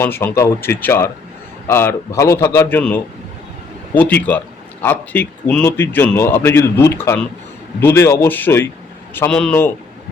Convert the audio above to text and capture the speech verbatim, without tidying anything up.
সংখ্যা হচ্ছে চার। আর ভালো থাকার জন্য প্রতিকার, আর্থিক উন্নতির জন্য আপনি যদি দুধ খান, দুধে অবশ্যই সামান্য।